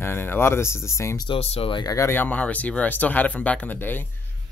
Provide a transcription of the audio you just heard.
And a lot of this is the same still. So like I got a Yamaha receiver. I still had it from back in the day.